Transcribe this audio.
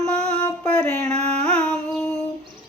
પરણાવું.